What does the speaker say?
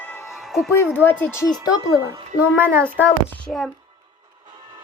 Купив 26 топлива, але в мене осталось ще.